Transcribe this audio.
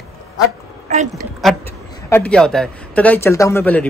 अट अट अट क्या होता है। तो गाइस चलता हूँ मैं पहले।